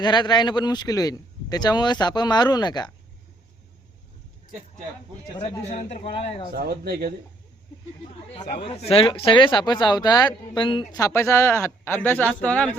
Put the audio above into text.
घरात राहणं पण मुश्किल होईल, त्याच्यामुळे साप मारू नका. बऱ्याच दिवसानंतर कोणाला आहे? सावध नाही कधी. सगळे साप चावतात, पण सापाचा अभ्यास असतो ना आमचा.